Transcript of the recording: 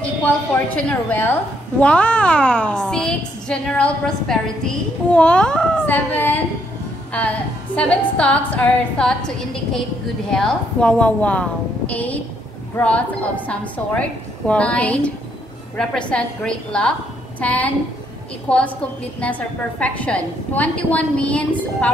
Equal fortune or wealth. Wow. 6, general prosperity. Wow. 7 stocks are thought to indicate good health. Wow, wow, wow. 8, growth of some sort. 9, Wow, 8. Represent great luck. 10 equals completeness or perfection. 21 means power.